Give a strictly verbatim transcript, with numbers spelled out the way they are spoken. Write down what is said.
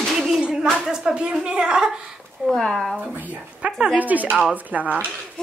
Baby mag das Papier mehr. Wow. Guck mal hier. Pack mal richtig aus, Clara.